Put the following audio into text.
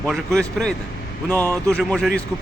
Може, колись прийде. Воно дуже може різко.